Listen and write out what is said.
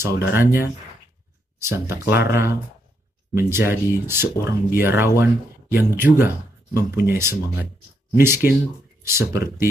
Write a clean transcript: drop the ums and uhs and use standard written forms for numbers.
Saudaranya, Santa Clara menjadi seorang biarawan yang juga mempunyai semangat miskin seperti.